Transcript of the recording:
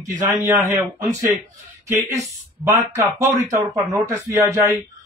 इंतजामिया है उनसे कि इस बात का फौरी तौर पर नोटिस लिया जाए।